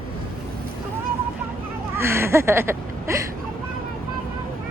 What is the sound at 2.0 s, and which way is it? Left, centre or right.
Speech, centre.